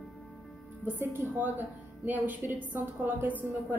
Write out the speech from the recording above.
Você que roga, né? O Espírito Santo coloca isso no meu coração.